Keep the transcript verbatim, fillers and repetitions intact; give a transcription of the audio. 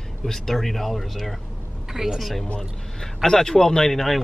It was thirty dollars there for that Crazy. same one. I thought twelve ninety-nine.